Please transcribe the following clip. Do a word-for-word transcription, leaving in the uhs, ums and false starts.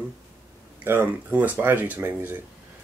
Um, who inspired you to make music?